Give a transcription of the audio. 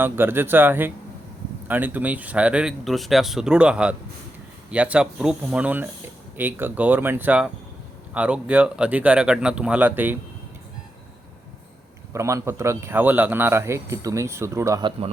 गरजेचं आहे आणि तुम्ही शारीरिकदृष्ट्या सुदृढ आहात याचा प्रूफ म्हणून एक गव्हर्मेंटचा आरोग्य अधिकाऱ्याकडनं तुम्हाला ते प्रमाणपत्र घ्यावं लागणार आहे की तुम्ही सुदृढ आहात म्हणून.